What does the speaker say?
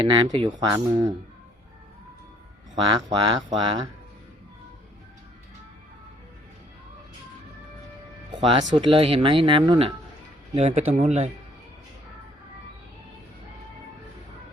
น้ำจะอยู่ขวามือ ขวาขวาขวา ขวาสุดเลยเห็นไหมน้ำนู่นอ่ะ เดินไปตรงนู้นเลย